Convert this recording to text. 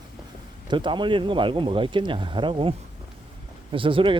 더 땀 흘리는 거 말고 뭐가 있겠냐라고 스스로에게.